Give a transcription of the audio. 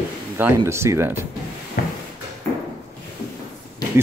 I'm dying to see that. These